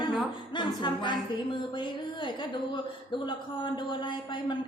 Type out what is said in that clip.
เนาะ นั่งทำการฝีมือไปเรื่อยก็ดูดูละครดูอะไรไปมัน